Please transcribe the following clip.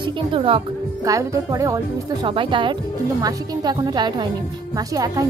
মাসি কিন্তু রক। গায়ে হলুদের পরে অল্প বিস্তর সবাই টায়ার্ড, কিন্তু মাসি কিন্তু এখনো টায়ার্ড হয়নি। মাসি একাই।